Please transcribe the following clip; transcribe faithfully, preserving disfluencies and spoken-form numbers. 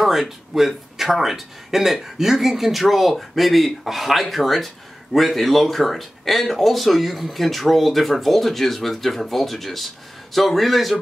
Current with current, in that you can control maybe a high current with a low current, and also you can control different voltages with different voltages. So relays are